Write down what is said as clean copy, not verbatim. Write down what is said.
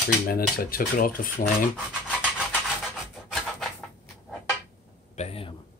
3 minutes. I took it off the flame. Bam.